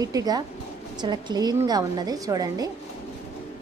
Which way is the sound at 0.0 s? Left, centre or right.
Centre.